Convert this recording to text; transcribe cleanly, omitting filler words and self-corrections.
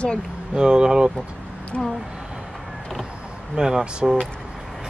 Sånt. Ja, det hade varit något. Ja. Men alltså.